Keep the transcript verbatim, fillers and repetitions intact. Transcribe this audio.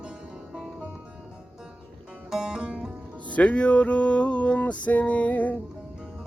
Seviyorum seni.